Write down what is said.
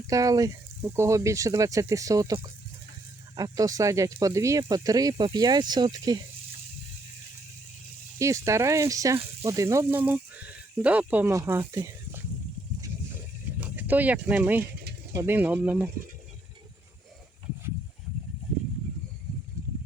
Тали, у кого більше 20 соток, а то садять по 2, по 3, по 5 сотки. І стараємося один одному допомагати. Хто як не ми один одному.